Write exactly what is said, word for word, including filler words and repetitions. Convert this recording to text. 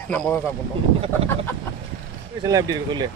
நம்ம தான் சாப்பிடணும். எப்படி இருக்கு சொல்லு.